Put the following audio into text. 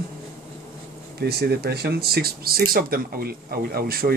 Please see the patient. Six of them. I will show you.